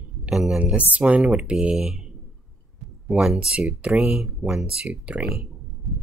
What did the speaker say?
And then this one would be 1, 2, 3, 1, 2, 3.